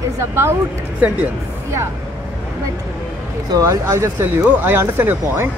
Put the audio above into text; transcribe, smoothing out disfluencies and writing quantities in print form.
Is about sentience. Yeah, but so I'll just tell you, I understand your point.